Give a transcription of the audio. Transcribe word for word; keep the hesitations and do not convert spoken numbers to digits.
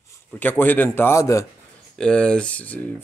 Porque a correia dentada é,